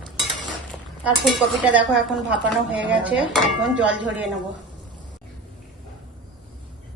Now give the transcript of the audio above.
আর ফুলকপিটা দেখো এখন ভাপানো হয়ে গেছে, এখন জল ঝরিয়ে নেব।